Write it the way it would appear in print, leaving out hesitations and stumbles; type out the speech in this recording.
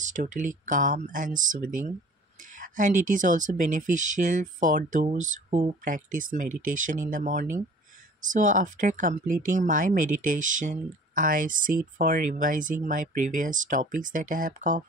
Totally calm and soothing, and it is also beneficial for those who practice meditation in the morning. So after completing my meditation, I sit for revising my previous topics that I have covered.